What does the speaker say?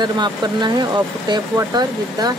माप करना है of tap water with the।